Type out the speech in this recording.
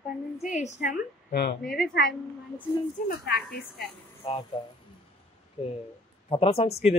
అప్పటి నుంచి ఇష్టం. మేబీ 5 మంత్స్ నుంచి మా ప్రాక్టీస్ కానీ. ఓకే. ఖతరా సాంగ్స్కి.